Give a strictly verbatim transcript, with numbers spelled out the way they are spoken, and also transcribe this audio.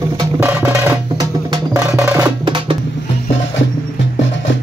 (no speech)